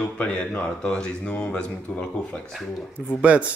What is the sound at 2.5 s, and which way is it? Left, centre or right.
Speech, centre.